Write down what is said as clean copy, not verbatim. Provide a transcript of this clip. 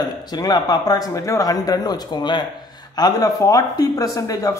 சரிங்களா? அப்போ அப்ராக்சிமேட்லி ஒரு 100ன்னு வச்சுக்கோங்களேன். அதில் 40% ஆஃப்